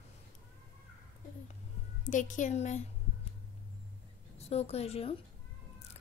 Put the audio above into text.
देखिए मैं शो कर रही हूँ।